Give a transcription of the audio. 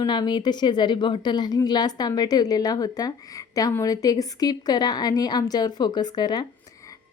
आम्ही इथे शेजारी बॉटल आणि ग्लास तांब्या ठेवलेला होता, त्यामुळे ते स्किप करा आणि आमच्यावर फोकस करा.